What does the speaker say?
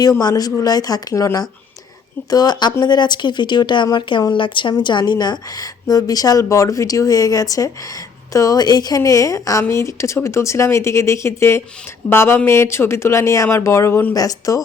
প্রিয় মানুষগুলাই থাকলো না। তো আপনাদের আজকে ভিডিওটা আমার কেমন লাগছে আমি জানি না, তো বিশাল বড় ভিডিও হয়ে গেছে। তো এইখানে আমি একটু ছবি তুলছিলাম, এদিকে দেখি যে বাবা মেয়ের ছবি তোলা নিয়ে আমার বড় বোন ব্যস্ত।